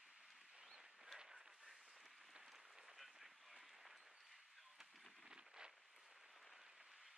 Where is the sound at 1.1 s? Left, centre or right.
Centre.